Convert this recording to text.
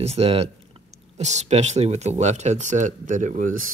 Is that, especially with the left headset, that it was